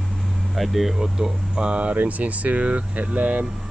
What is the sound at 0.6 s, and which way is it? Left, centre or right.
Speech, centre.